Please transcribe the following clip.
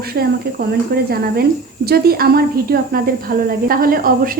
অবশ্যই আমাকে কমেন্ট করে জানাবেন। যদি আমার ভিডিও আপনাদের ভালো লাগে তাহলে অবশ্যই।